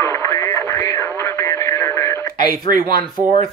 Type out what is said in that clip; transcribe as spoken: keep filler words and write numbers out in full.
Please, please, I want to be an internet. A three one four.